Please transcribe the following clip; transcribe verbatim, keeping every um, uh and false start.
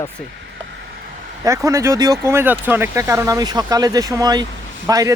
আছে। এখন যদিও কমে যাচ্ছে অনেকটা, কারণ আমি সকালে যে সময় বাইরে।